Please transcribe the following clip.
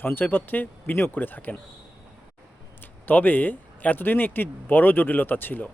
সঞ্চয়পত্রে বিনিয়োগ করে থাকেন। তবে এতদিন একটি বড় জটিলতা ছিল।